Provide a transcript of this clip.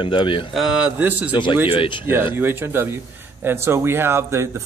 UHMW? This is a Feels like UH, yeah, UHMW. And so we have the